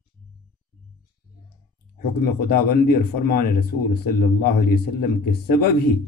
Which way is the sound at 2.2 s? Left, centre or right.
Left.